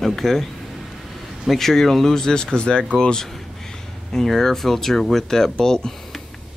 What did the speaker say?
Okay, make sure you don't lose this because that goes in your air filter with that bolt.